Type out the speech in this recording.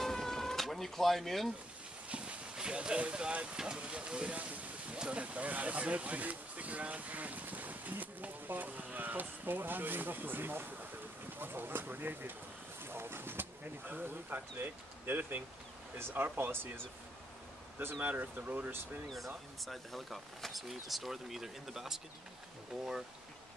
When you climb in, Go inside. Stick around. Das Torhändchen, das tue ich machen. Also, das tue ich einfach. Keine Balloon pack today. The other thing is our policy is if it doesn't matter if the rotor's spinning or not inside the helicopter. So we need to store them either in the basket or